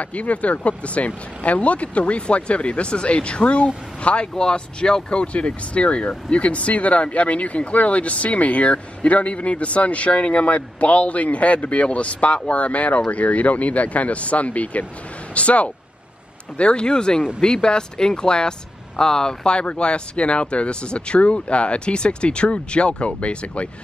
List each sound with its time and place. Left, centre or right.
0.0 s speech: left
4.3 s speech: centre